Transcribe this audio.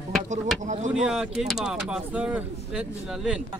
Tunia keima Pastor Letminlal in.